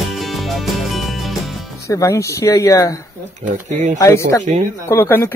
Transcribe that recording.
Você vai encher aí a... Aqui enche aí você tá colocando o que?